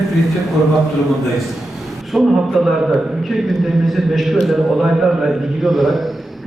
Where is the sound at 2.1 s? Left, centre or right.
Centre.